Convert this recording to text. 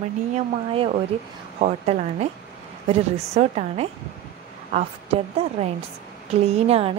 രമണീയമായ ഒരു ഹോട്ടലാണ്, ഒരു റിസോർട്ടാണ്. After the Rains ക്ലീനാണ്.